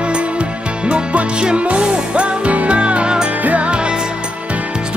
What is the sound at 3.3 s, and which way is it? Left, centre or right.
Music, right.